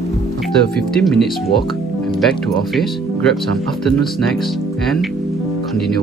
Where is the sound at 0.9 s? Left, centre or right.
Centre.